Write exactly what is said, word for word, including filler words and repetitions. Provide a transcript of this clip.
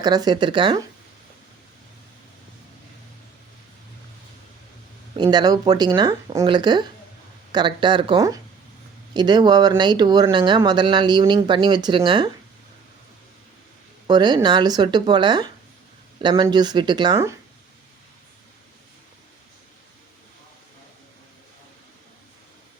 சர்க்கரை சேர்த்துருக்கேன். இந்த அளவு போட்டிங்கன்னா உங்களுக்கு கரெக்டாக இருக்கும். இது ஓவர் நைட்டு ஊறணுங்க. முதல் நாள் ஈவினிங் பண்ணி வச்சுருங்க. ஒரு நாலு சொட்டு போல் லெமன் ஜூஸ் விட்டுக்கலாம்.